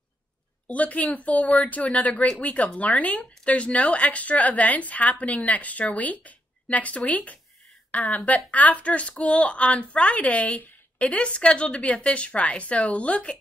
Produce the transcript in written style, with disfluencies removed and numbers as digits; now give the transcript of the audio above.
Looking forward to another great week of learning. There's no extra events happening next week. But after school on Friday, it is scheduled to be a fish fry. So look